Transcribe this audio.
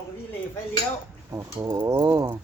รีเลย์ไฟเลี้ยว โอ้โห